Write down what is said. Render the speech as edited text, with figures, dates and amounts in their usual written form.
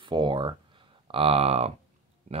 4. Now,